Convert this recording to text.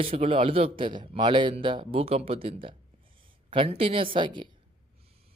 ದೇಶಗಳು ಅಳಿದೋಗ್ತಾಯಿದೆ ಮಳೆಯಿಂದ, ಭೂಕಂಪದಿಂದ ಕಂಟಿನ್ಯೂಸ್ ಆಗಿ.